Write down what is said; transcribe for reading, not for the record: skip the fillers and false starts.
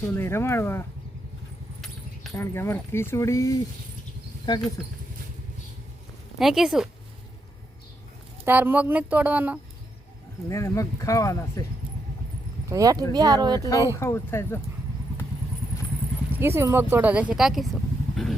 નહીં રમાડવા, કારણ કે અમારે કિસુડી કા કીશું? હે કીશું, તાર મગ નથી તોડવાનો? એને મગ ખાવાના છે. તો હેઠી બિહારો એટલે. ખાવું ખાવું જ થાય તો. કીશું મગ તોડવા જશે કા કીશું?